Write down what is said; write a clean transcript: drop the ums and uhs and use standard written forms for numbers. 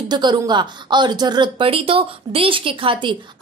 युद्ध करूंगा और जरूरत पड़ी तो देश के खातिर।